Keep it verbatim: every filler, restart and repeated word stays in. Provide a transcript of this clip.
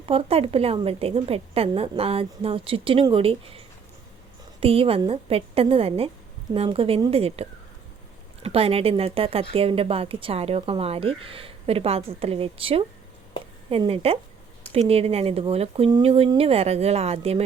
പുറത്തടുപ്പിലാകുമ്പോഴത്തേക്കും പെട്ടെന്ന് ചുറ്റിനും കൂടി തീ വന്ന് പെട്ടെന്ന് തന്നെ നമുക്ക് വെന്ത് കിട്ടും. അപ്പോൾ അതിനായിട്ട് ഇന്നലത്തെ കത്തിയവിന്റെ ബാക്കി ചാരമൊക്കെ വാരി ഒരു പാത്രത്തിൽ വെച്ചു. എന്നിട്ട് പിന്നീട് ഞാനിതുപോലെ കുഞ്ഞു കുഞ്ഞു വിറകുകൾ ആദ്യമേ.